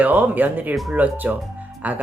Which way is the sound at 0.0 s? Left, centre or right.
Right.